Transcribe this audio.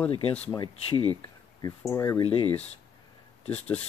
It against my cheek before I release, just to